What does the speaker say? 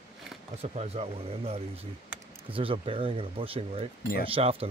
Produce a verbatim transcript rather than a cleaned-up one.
I'm surprised that went in that easy, because there's a bearing and a bushing, right? Yeah. A shaft and